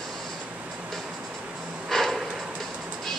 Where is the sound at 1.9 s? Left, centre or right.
Centre.